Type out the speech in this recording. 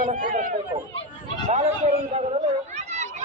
ಸ್ವೀಕರಿಸಬೇಕು. ಬಾಲಕಿಯರ ವಿಭಾಗದಲ್ಲಿ.